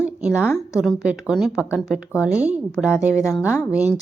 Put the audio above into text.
ఇలా తురుము పెట్టుకొని పక్కన పెట్టుకోవాలి. ఇప్పుడు అదేవిధంగా.